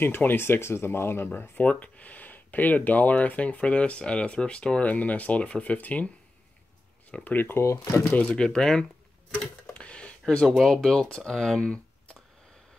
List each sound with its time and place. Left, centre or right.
0.0 s speech: left
1.6 s speech: left
7.1 s speech: left
7.3 s speech: left
8.0 s speech: left
8.5 s speech: centre